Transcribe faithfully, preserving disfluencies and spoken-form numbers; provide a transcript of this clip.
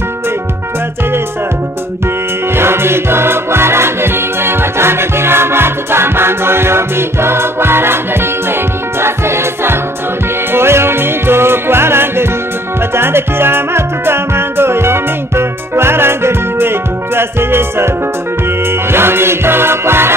Twase Yesu agutorie. Yomito kwarangeriwe wachandekira matukamango yomito kwarangeriwe nitwase Yesu agutorie. Oyo minto kwarangeriwe wachandekira matukamango yo minto kwarangeriwe twase Yesu agutorie. Yomito.